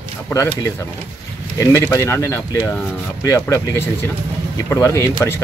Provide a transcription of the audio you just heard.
అప్పుడు దాకా తెలియదు సార్ మాకు. 8/10 నాడు నేను అప్పుడే అప్లికేషన్ ఇచ్చిన, ఇప్పటి వరకు ఏం పరిష్కారం.